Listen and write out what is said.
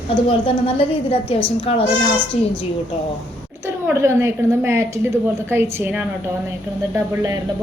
അതുപോലെ തന്നെ നല്ല രീതിയിൽ അത്യാവശ്യം കളർ ലാസ്റ്റ് ചെയ്യുകയും ചെയ്യും കേട്ടോ. അടുത്തൊരു മോഡൽ വന്നേക്കുന്നത് മാറ്റിൽ ഇതുപോലത്തെ കൈ ചെയിനാണ് കേട്ടോ വന്നേക്കുന്നത്. ഡബിൾ ലെയറിന്റെ.